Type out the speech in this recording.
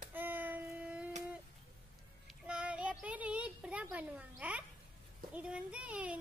நிறைய பேர் இப்படிதான் பண்ணுவாங்க. இது வந்து.